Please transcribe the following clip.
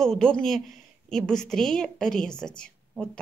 Удобнее и быстрее резать. Вот так.